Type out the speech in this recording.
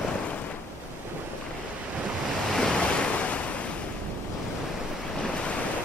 (no speech)